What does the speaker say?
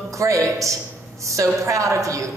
Great. So proud of you.